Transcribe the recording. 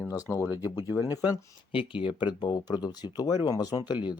У нас на огляді будівельний фен, який я придбав у продавців товарів Amazon та Lidl.